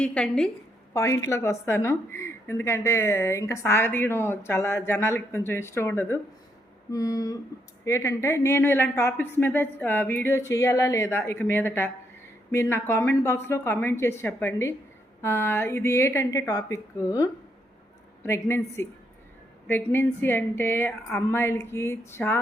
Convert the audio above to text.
కండి పాయింట్లోకి వస్తాను, ఎందుకంటే ఇంకా సాగదీయడం చాలా జనాలకి కొంచెం ఇష్టం ఉండదు. ఏంటంటే నేను ఇలాంటి టాపిక్స్ మీద వీడియో చేయాలా లేదా ఇక మీదట మీరు నా కామెంట్ బాక్స్లో కామెంట్ చేసి చెప్పండి. ఇది ఏంటంటే topic pregnancy. Pregnancy అంటే అమ్మాయిలకి చాలా.